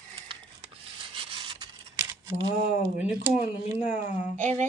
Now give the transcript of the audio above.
Wow, unicorn Mina. Evet.